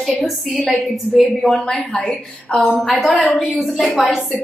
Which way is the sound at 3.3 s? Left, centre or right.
Centre.